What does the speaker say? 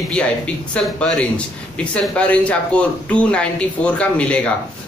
PPI, pixel per inch. Pixel per inch आपको 294 का मिलेगा।